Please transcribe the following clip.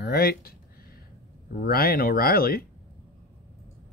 All right. Ryan O'Reilly.